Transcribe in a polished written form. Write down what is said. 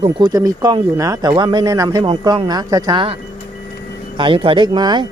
ของครูจะมีกล้องอยู่นะ แต่ว่าไม่แนะนำให้มองกล้องนะช้าๆยังถอยได้อีกไหม